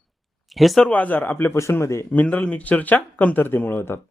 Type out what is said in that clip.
हे सर्व आजार आपल्या पशूंमध्ये मिनरल मिक्सचरच्या कमतरतेमुळे होतात.